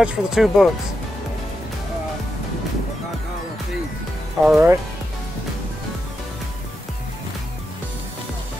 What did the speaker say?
Much for the two books? $5 each. All right.